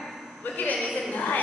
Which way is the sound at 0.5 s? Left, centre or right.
Left.